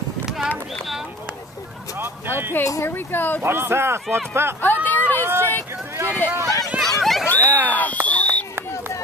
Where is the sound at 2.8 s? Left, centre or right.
Left.